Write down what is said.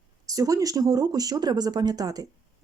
З сьогоднішнього уроку що треба запам'ятати?